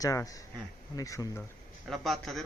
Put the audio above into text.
50। হ্যাঁ। অনেক সুন্দর। এটা বাচ্চাদের।